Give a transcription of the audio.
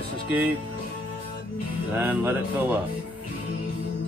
Escape, then let it fill up.